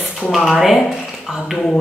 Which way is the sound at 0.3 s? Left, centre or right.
Centre.